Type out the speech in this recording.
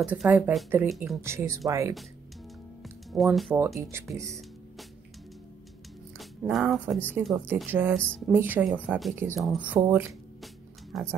45 by 3 inches wide, one for each piece. Now for the sleeve of the dress, make sure your fabric is on fold as